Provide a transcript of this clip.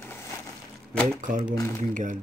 Ve kargom bugün geldi.